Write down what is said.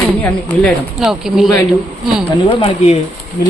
అన్ని mill item. Mill. Value అన్ని కూడా మనకి మిల్.